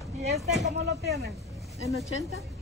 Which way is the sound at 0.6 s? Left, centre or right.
Right.